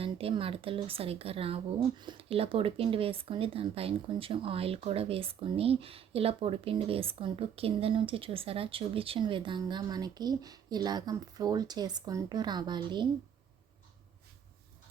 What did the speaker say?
అంటే మడతలు సరిగ్గా రావు. ఇలా పొడిపిండి వేసుకుని దానిపైన కొంచెం ఆయిల్ కూడా వేసుకుని ఇలా పొడిపిండి వేసుకుంటూ కింద నుంచి చూసారా చూపించిన విధంగా మనకి ఇలాగ ఫోల్డ్ చేసుకుంటూ రావాలి.